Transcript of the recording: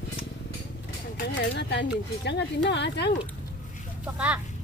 Cái này nó tan thì chỉ chẳng có gì nó à chẳng. Baka.